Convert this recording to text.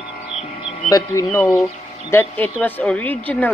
But we know that it was originally